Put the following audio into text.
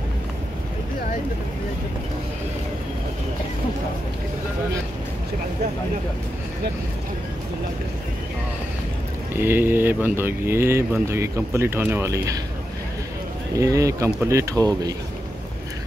ये बंद होगी, ये बंद होगी, कंप्लीट होने वाली है, ये कंप्लीट हो गई।